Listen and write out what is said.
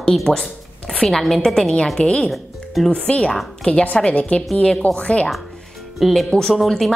Y pues finalmente tenía que ir. Lucía, que ya sabe de qué pie cojea, le puso un ultimátum.